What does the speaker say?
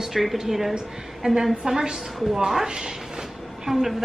Mystery potatoes, and then summer squash, pound of